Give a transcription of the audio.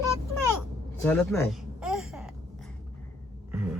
चालत नाही.